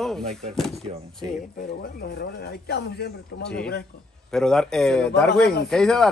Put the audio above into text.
No hay perfección. Sí, pero bueno, los errores, ahí estamos siempre tomando fresco. Pero Darwin, ¿qué dice Darwin?